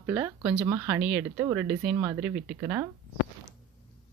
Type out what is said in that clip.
கொஞ்சமாக ஹனி எடுத்து ஒரு டிசைன் மாதிரி விட்டுக்கிறேன்.